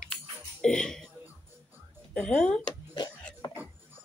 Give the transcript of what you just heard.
Aha.